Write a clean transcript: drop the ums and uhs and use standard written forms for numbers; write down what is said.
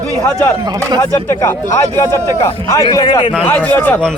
2000, 2000 টাকা, আয় 2000 টাকা, আয় 2000, আয় 2000।